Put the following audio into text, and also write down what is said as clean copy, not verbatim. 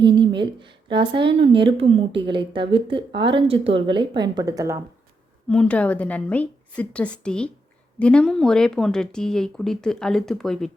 இனிமேல் ரசாயன நெருப்பு மூட்டிகளை தவிர்த்து ஆரஞ்சு தோல்களை பயன்படுத்தலாம். மூன்றாவது நன்மை சிட்ரஸ் டீ. தினமும் ஒரே போன்ற டீயை குடித்து அலுத்து போய்விட்டால்.